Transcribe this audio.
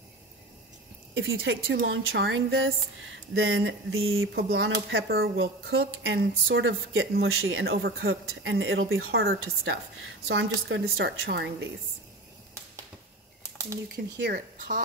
If you take too long charring this, then the poblano pepper will cook and sort of get mushy and overcooked, and it'll be harder to stuff. So I'm just going to start charring these. And you can hear it pop.